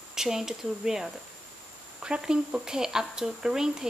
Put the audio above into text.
Change to red. Crackling bouquet up to green tea.